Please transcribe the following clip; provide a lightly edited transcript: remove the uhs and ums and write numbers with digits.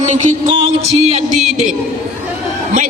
หนึ่งคือกองเชียร์ดีเด่น ไม่